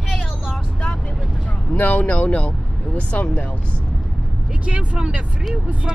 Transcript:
Hey, Allah, stop it with the wrong. No, no, no. It was something else. It came from the free, from.